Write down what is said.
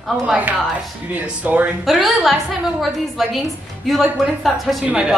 Oh my gosh. You need a story? Literally last time I wore these leggings, you wouldn't stop touching my butt.